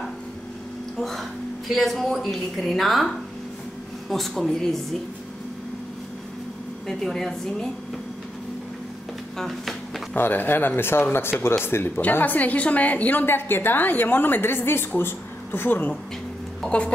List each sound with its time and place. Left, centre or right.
0.9 s a woman's voice: centre
4.1 s a woman's voice: centre
6.9 s a woman's voice: centre
9.4 s a sound: centre
10.1 s a woman's voice: left
12.0 s a woman's voice: left
16.6 s a sound: centre